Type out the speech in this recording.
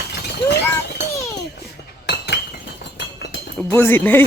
বুঝি নাই।